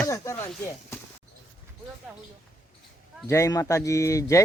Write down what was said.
કરવાનું છે. જય માતાજી, જય.